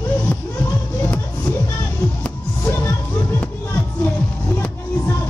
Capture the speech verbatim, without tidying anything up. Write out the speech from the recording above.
Живут и процветают все наши предприятия и организации.